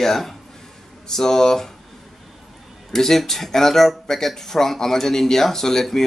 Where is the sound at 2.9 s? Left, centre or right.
Centre.